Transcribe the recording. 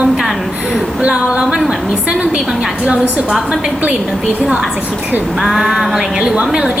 มกัน แล้วมันเหมือนมีเส้นดนตรีบางอย่างที่เรารู้สึกว่ามันเป็นกลิ่นดนตรีที่เราอาจจะคิดถึงบ้างอะไรเงี้ยหรือว่าเมโล